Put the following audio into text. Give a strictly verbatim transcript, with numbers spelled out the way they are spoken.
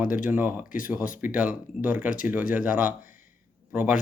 আমাদের জন্য কিছু হসপিটাল দরকার ছিল, যে যারা প্রবাস।